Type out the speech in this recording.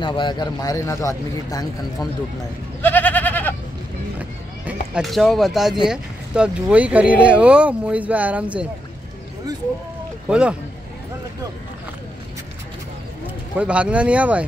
ना भाई, अगर मारे ना तो आदमी की टांग कंफर्म टूटना है। अच्छा वो बता दिए तो अब वही खरीदे। ओ मोइज़ भाई आराम से खोलो, कोई भागना नहीं है भाई।